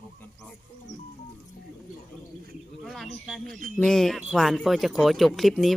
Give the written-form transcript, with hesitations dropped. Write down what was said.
แม่ควานก็จะขอจบคลิปนี้